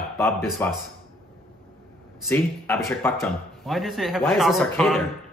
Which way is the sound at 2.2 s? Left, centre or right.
Centre.